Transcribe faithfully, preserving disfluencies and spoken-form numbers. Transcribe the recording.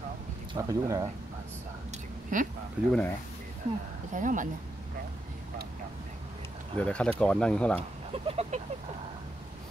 อ่ะพายุไปไหนอะ พายุไปไหนอะ ไปใช้ช่องบัตรเนี่ย เดี๋ยวแต่ฆาตกรนั่งอยู่ข้างหลัง